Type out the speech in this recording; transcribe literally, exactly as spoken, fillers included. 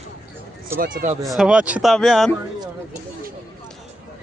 Swachhata Abhiyan. Swachhata Abhiyan.